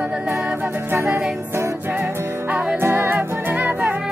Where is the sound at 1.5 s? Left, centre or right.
Right.